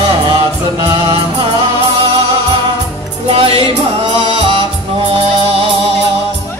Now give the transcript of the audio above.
าสนา ไหลมากนอง